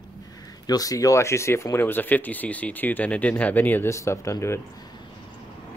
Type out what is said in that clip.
You'll actually see it from when it was a 50cc too, then it didn't have any of this stuff done to it.